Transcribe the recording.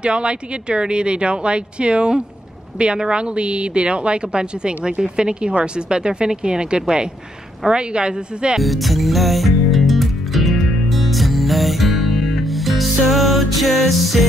Don't like to get dirty. They don't like to be on the wrong lead. They don't like a bunch of things. Like, they're finicky horses, but they're finicky in a good way. All right, you guys, this is it. Tonight, tonight. So just sit.